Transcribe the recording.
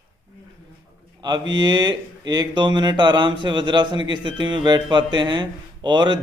अब ये 1-2 मिनट आराम से वज्रासन की स्थिति में बैठ पाते हैं और।